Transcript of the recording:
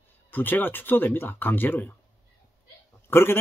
부채가 축소됩니다. 강제로요. 그렇게.